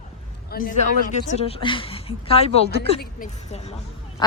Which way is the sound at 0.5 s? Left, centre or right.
Left.